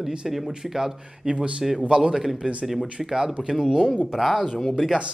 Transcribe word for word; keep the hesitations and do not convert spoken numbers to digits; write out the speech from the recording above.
Ali seria modificado e você, o valor daquela empresa seria modificado, porque no longo prazo é uma obrigação.